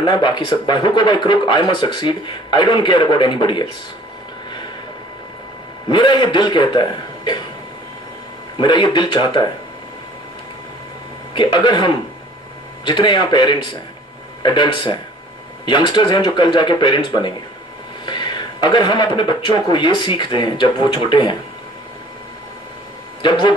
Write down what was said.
है, बाकी सब by hook or by crook I must succeed, I don't care about anybody else. मेरा ये दिल कहता है, मेरा ये दिल चाहता है कि अगर हम जितने यहां पेरेंट्स हैं, एडल्ट्स हैं, यंगस्टर्स हैं जो कल जाके पेरेंट्स बनेंगे, अगर हम अपने बच्चों को ये सीख दें जब वो छोटे हैं, जब वो